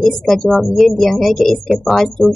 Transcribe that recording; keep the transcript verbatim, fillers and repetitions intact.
इसका जवाब ये दिया है कि इसके पास जो।